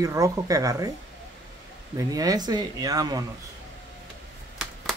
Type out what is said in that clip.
Rojo que agarré. Venía ese y vámonos.